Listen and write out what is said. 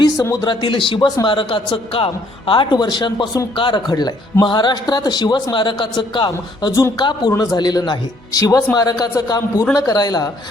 समुद्रातील शिवस्मारकाचं काम 8 वर्षांपासून का रखडलंय? महाराष्ट्रात शिवस्मारकाचं काम अजून का पूर्ण झालेलं नाही? शिवस्मारकाचं काम पूर्ण करायला.